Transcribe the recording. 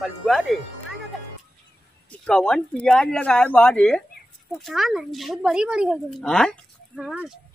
कलुआ रे, कवन प्याज लगाए बा रे? पता नहीं, बहुत बड़ी बड़ी हो गई। हाँ? हाँ।